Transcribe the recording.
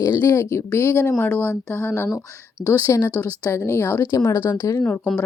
ಹೆಲ್ದಿಯಾಗಿ ಬೇಗನೆ ಮಾಡುವಂತಹ ನಾನು ದೋಸೆಯನ್ನು ತೋರಿಸ್ತಾ ಇದ್ದೀನಿ. ಯಾವ ರೀತಿ ಮಾಡೋದು ಅಂತ ಹೇಳಿ ನೋಡ್ಕೊಂಬರೋಣ.